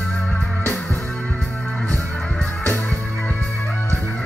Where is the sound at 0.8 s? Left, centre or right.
Centre.